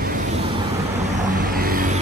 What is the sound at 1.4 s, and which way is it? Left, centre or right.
Vehicle, right.